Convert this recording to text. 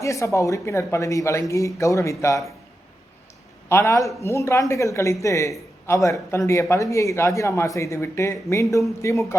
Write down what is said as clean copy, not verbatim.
ராஜ்யசபா உறுப்பினர் பதவி வழங்கி கௌரவித்தார். ஆனால் 3 ஆண்டுகள் கழித்து அவர் தன்னுடைய பதவியை ராஜினாமா செய்துவிட்டு மீண்டும் திமுக.